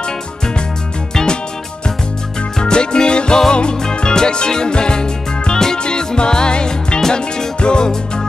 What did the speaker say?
Take me home, taxi man, it is my time to go.